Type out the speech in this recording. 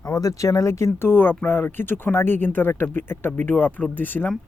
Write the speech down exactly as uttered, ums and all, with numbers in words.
আমাদের চ্যানেলে কিন্তু আপনার কিছুক্ষণ আগেই কিন্তু আর একটা একটা ভিডিও আপলোড দিয়েছিলাম।